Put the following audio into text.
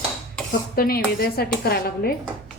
फक्त नैवेद्यासाठी करायला लागलोय.